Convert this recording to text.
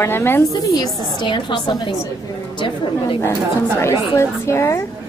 Ornaments. Could have used the stand for something different. And then some bracelets here.